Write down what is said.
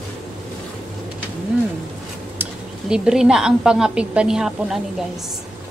Libre na ang pangapig panihapon ani, guys.